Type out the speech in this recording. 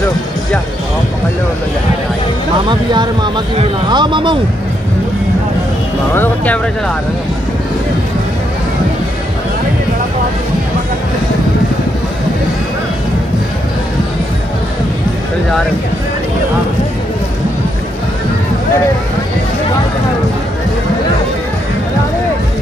या पकड़ लो। मामा भी यार, मामा की बना। आओ मामा हूँ। मामा तो कैमरा चला रहे हैं। चल जा रहे हैं।